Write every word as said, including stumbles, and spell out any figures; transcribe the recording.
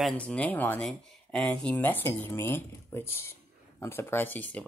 Friend's name on it, and he messaged me, which I'm surprised he still.